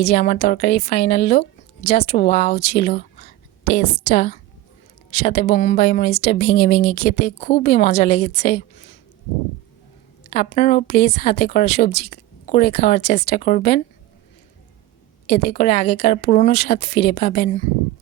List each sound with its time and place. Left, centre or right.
0.0 s speech: centre
10.2 s speech: centre
15.3 s speech: centre